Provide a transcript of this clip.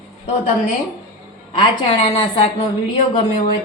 તો તમને આ ચણાના શાકનો વિડીયો ગમ્યો હોય.